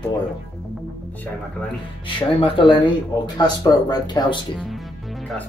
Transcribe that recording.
Boyle? Shane McElhenney. Shane McElhenney or Casper Radkowski? Casper.